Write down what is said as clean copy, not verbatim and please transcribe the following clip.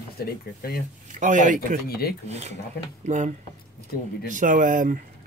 You still eat crisps, don't you? Oh yeah, eat crisps. Good thing you did, because this wouldn't happen. No. You still wouldn't be doing. So.